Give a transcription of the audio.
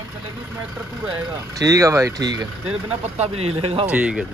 चलेगी उसमें एक्टर तू रहेगा। ठीक है भाई, ठीक है। तेरे बिना पत्ता भी नहीं लेगा। ठीक है जी।